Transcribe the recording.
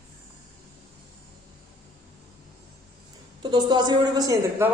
तो दोस्तों आज की वीडियो बस यहीं तक था।